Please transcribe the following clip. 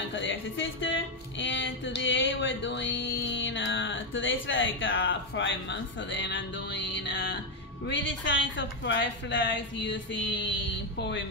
The Artsy Sister, and today we're doing, today's like Pride Month, so then I'm doing redesigns of pride flags using pouring.